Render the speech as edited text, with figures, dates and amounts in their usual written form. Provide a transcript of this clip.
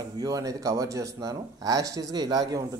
View అనేది cover చేస్తున్నాను. యాస్టీస్గా ఇలాగే ఉంటుంది.